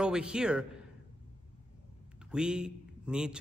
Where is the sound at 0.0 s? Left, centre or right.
Centre.